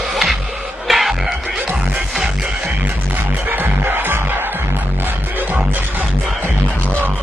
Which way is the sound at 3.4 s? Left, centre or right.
Right.